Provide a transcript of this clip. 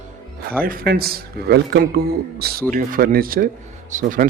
Hi friends, welcome to Surya Furniture. So friends,